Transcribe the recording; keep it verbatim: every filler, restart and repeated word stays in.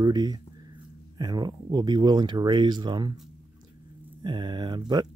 Broody and will be willing to raise them. And but